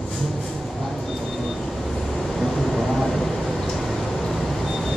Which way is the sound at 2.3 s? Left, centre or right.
Centre.